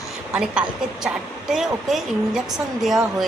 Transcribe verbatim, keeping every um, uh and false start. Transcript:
মানে কালকে চারটে ওকে ইঞ্জেকশন দেওয়া হয়েছে।